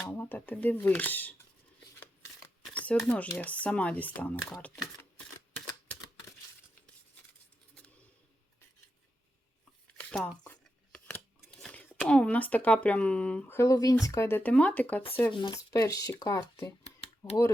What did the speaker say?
Та ти дивиш. Все одно ж я сама дістану карту. Так. О, у нас така прям хеллоуінська йде тематика. Це в нас перші карти гори.